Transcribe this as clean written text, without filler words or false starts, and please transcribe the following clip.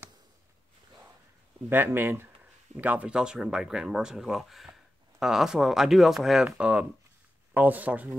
Batman Gothic is also written by Grant Morrison as well. Also, I do also have All Stars.